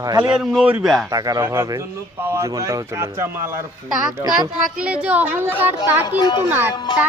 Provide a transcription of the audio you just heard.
খালি এরম নড়বা। টাকার অভাবে জীবনটাও চলে যায়। টাকা থাকলে যে অহংকার তা কিন্তু না।